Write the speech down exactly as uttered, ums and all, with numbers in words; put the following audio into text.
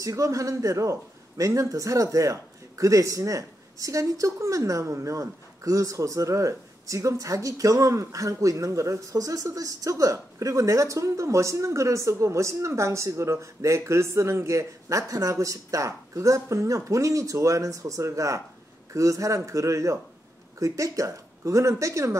지금 하는 대로 몇 년 더 살아도 돼요. 그 대신에 시간이 조금만 남으면 그 소설을 지금 자기 경험하고 있는 거를 소설 쓰듯이 적어요. 그리고 내가 좀 더 멋있는 글을 쓰고 멋있는 방식으로 내 글 쓰는 게 나타나고 싶다. 그거 앞은요, 본인이 좋아하는 소설가 그 사람 글을요, 거의 뺏겨요. 그거는 뺏기는